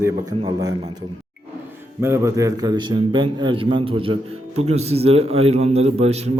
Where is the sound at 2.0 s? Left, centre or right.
Centre.